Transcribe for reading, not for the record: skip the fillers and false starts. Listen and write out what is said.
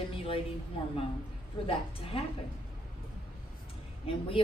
Stimulating hormone for that to happen. And we